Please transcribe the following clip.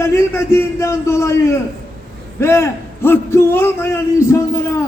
Verilmediğinden dolayı ve hakkı olmayan insanlara.